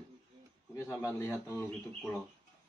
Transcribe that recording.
Mungkin sampean lihat teng YouTube kula.